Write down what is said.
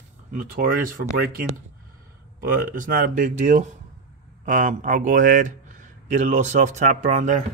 Notorious for breaking, but it's not a big deal. I'll go ahead, get a little self-tapper on there.